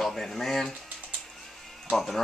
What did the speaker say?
Man to man, bumping.